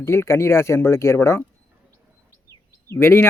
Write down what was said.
கன்னிராசி அன்பர்களுக்கு ஏற்படும்.